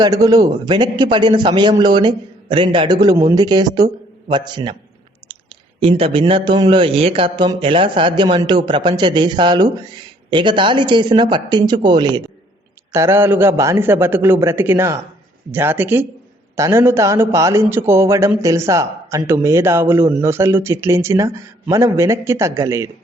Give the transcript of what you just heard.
అడుగులు వెనక్కి పడిన సమయంలోనే 2 అడుగులు ముందుకేస్తూ వచ్చినాం. ఇంత భిన్నత్వంలో ఏకత్వం ఎలా సాధ్యమంటూ ప్రపంచ దేశాలు ఎగతాళి చేసినా పట్టించుకోలేదు. తరాలుగా బానిస బతుకులు బ్రతికిన జాతికి తనను తాను పాలించుకోవడం తెలుసా అంటూ మేధావులు నొసలు చిట్లించినా మనం వెనక్కి తగ్గలేదు.